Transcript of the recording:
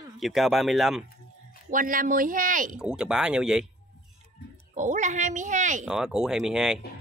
Chiều cao 35. Hoành là 12. Củ chà bá nha quý vị. Củ là 22. Đó, củ 22.